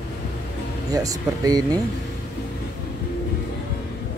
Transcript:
Ya, seperti ini.